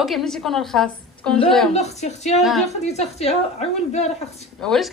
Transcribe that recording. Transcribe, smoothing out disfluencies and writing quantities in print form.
OK، ملي تيكونوا رخاص تكون لا لا أختي هذه خديتها أختي عاول البارح أختي. واش؟